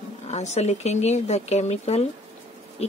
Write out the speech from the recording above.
Answer लिखेंगे, the chemical.